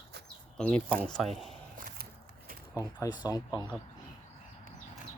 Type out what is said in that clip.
ตรงนี้ปล่องไฟ ปล่องไฟสองปล่องครับ